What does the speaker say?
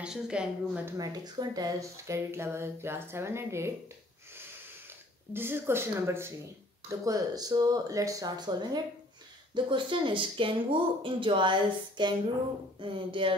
National Kangaroo Mathematics Contest, credit level class 7 and 8. This is question number 3. So let's start solving it. The question is, Kangaroo enjoys kangaroo. There